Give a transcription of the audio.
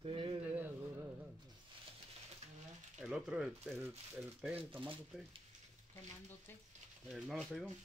Te de adorar. El otro, el té, el tomando té. Tomando té. ¿No lo has oído?